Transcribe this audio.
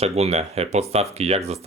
Poszczególne podstawki, jak zostały.